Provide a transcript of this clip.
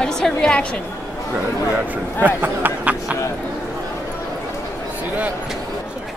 I just heard reaction. Yeah, reaction. All right. See that?